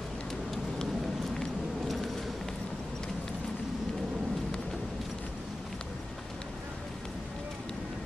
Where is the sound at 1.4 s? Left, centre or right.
Centre.